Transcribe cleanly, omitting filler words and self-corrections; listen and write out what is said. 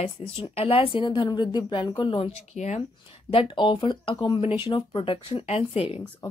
LIC ने धनवृद्धि plan को launch किया है that offer a combination of protection and savings.